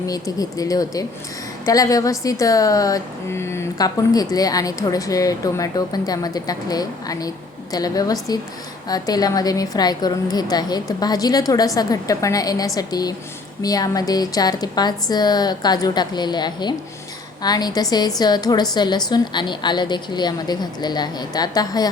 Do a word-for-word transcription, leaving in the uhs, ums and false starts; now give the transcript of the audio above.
मी इथे घेतलेले होते. त्याला व्यवस्थित कापून घेतले आणि थोडेसे टोमॅटो पण त्यामध्ये टाकले आणि त्याला व्यवस्थित तेलामध्ये मी फ्राय करून घेत आहे. तर भाजीला थोडासा घट्टपणा येण्यासाठी मी यामध्ये चार ते पाच काजू टाकलेले आहे आणि तसेच थोडंसं लसूण आणि आलं देखील यामध्ये घातलेलं आहे. तर आता हा.